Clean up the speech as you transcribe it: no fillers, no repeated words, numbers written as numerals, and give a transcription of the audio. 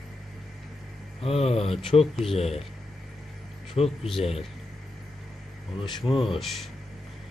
Aa, çok güzel. Çok güzel. Oluşmuş.